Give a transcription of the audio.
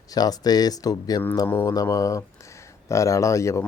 ശാസ്തേ സ്തുഭ്യം നമോ നമ. ധാരാളം അയ്യപ്പൻ.